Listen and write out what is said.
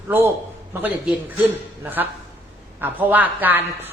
โลกมันก็จะเย็นขึ้นนะครับ เพราะว่าการ